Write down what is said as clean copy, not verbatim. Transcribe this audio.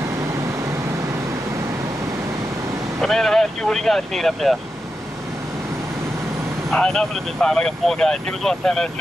Commander Rescue, what do you guys need up there? Nothing at this time. I got four guys. Give us about 10 minutes.